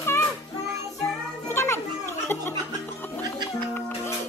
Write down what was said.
Sige man.